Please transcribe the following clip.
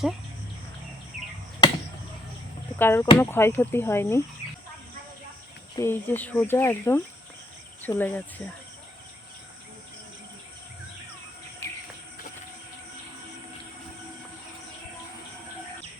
তো কারোর কোনো ক্ষয়ক্ষতি হয়নি। তো এই যে সোজা একদম চলে গেছে।